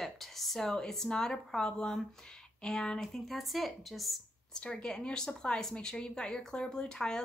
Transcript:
So it's not a problem. And I think that's it. Just start getting your supplies. Make sure you've got your clear blue tiles.